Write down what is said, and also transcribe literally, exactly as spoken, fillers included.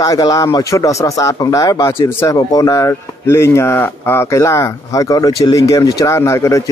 អាវកីឡាមួយឈុតដ៏ស្រស់ស្អាតផងដែរបាទជាពិសេសបងប្អូនដែលលេងកីឡាហើយក៏ដូចជាលេងហ្គេមជាច្រើនហើយក៏ដូចជា។